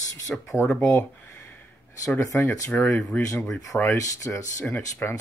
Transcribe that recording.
It's a portable sort of thing. It's very reasonably priced. It's inexpensive.